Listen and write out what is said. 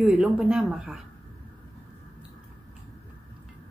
ยุ่ยลงไปนำอะค่ะ